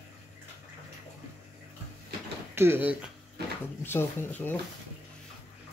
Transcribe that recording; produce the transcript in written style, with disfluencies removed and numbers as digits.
Dick. I'll get myself in it as well.